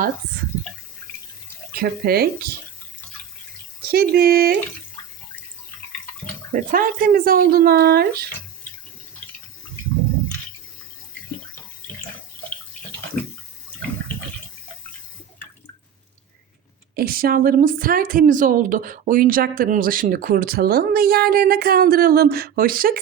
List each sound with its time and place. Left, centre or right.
1.7 s a woman's voice: right
3.8 s a woman's voice: right
6.5 s a woman's voice: right
16.9 s a woman's voice: right